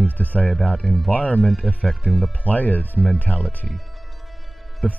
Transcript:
To say about environment affecting the player's mentality. The